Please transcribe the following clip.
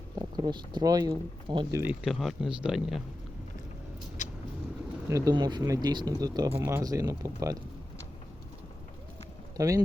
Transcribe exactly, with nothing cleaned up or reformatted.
Так розстроїв. О, диви, яке гарне здання. Я думав, що ми дійсно до того магазину попадемо. Та він.